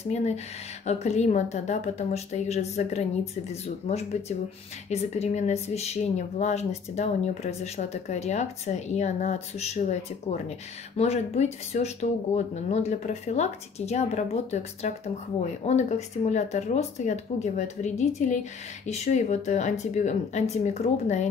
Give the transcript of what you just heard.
Смены климата, да, потому что их же за границы везут. Может быть, из-за перемены освещения, влажности, да, у нее произошла такая реакция, и она отсушила эти корни. Может быть, все что угодно, но для профилактики я обработаю экстрактом хвои. Он и как стимулятор роста, и отпугивает вредителей, еще и вот антимикробное,